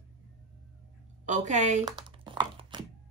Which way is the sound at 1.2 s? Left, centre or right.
Right.